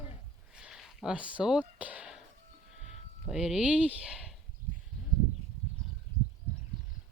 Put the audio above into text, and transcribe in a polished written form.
Асот, пирій.